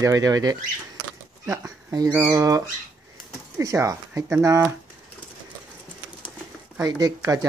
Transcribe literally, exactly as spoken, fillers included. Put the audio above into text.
でおいでおいで。さあ、入ろう。よいしょ、入ったな。はい、でっかちゃん。